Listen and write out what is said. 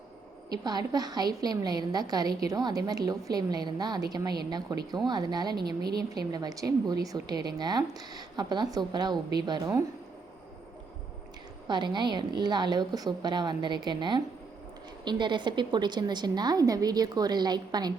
இப்போ அடுப்பு ஹை ஃப்ளேமில் இருந்தால் கருகிரும். அதே மாதிரி லோ ஃப்ளேமில் இருந்தால் அதிகமாக எண்ணெய் குடிக்கும். அதனால் நீங்கள் மீடியம் ஃப்ளேமில் வச்சு பூரி சுட்டு எடுங்க. அப்போ தான் சூப்பராக உப்பி வரும். பாருங்கள் எல்லா அளவுக்கு சூப்பராக வந்திருக்குன்னு. இந்த ரெசிபி பிடிச்சிருந்துச்சுன்னா இந்த வீடியோக்கு ஒரு லைக் பண்ணிவிட்டு.